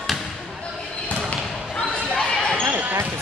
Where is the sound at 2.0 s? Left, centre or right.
Centre.